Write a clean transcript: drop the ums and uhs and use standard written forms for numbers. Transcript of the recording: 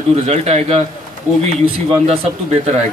جدوں رزلٹ آئے گا، اوہ وی UC 1 دا سب توں بہتر آئے گا۔